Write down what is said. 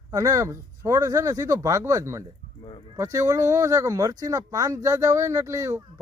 અને છોડ છે ને સીધો ભાગવા જ માંડે. પછી ઓલું શું છે કે મરચીના પાન જાજા હોય ને એટલે.